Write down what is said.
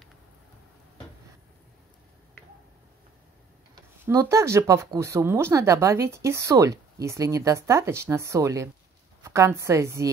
Но также по вкусу можно добавить и соль, если недостаточно соли. В конце зелень.